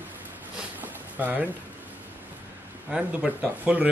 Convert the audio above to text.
Pant and dupatta full.